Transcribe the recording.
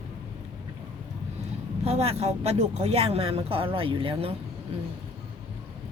เพราะว่าเขาปลาดุกเขาย่างมามันก็อร่อยอยู่แล้วเนาะ